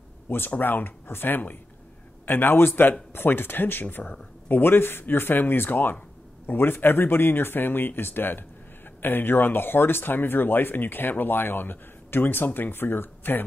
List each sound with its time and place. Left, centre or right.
0.6 s speech: left